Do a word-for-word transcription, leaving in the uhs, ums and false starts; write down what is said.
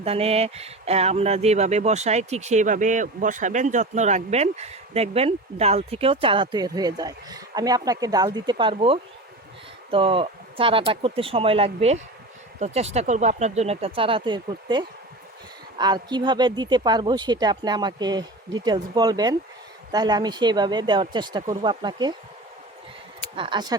সাবধানে আমরা যেভাবে বসাই ঠিক সেইভাবে বসাবেন, যত্ন রাখবেন, দেখবেন ডাল থেকেও চারা তৈরি হয়ে যায়। আমি আপনাকে ডাল দিতে পারবো, তো চারাটা করতে সময় লাগবে, তো চেষ্টা করব আপনার জন্য একটা চারা তৈরি করতে। আর কিভাবে দিতে পারবো সেটা আপনি আমাকে ডিটেলস বলবেন, তাহলে আমি সেইভাবে দেওয়ার চেষ্টা করব আপনাকে। আশা।